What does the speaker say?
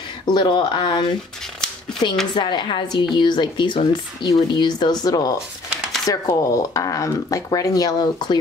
Little things that it has you use, like these ones, you would use those little circle, like red and yellow clear.